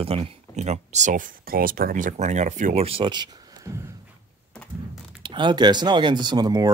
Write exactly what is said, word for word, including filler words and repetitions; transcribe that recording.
Than, you know, self-caused problems like running out of fuel or such. Okay, so now I get into some of the more